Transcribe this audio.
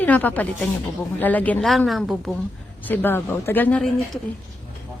Hindi na mapapalitan yung bubong. Lalagyan lang ng bubong sa ibabaw. Tagal na rin ito eh.